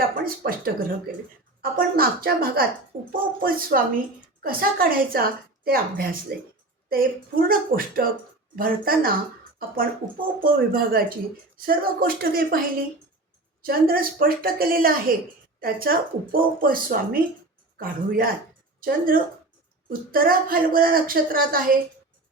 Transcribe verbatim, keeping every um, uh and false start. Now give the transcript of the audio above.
आपण स्पष्ट ग्रह केले. आपण मागच्या भागात उपउपस्वामी कसा काढायचा ते अभ्यासले. ते पूर्ण कोष्टक भरताना आपण उपउपविभागाची सर्व कोष्टके पाहिली. चंद्र स्पष्ट केलेला आहे, त्याचा उपउपस्वामी काढूयात. चंद्र उत्तरा फाल्गुना नक्षत्रात आहे.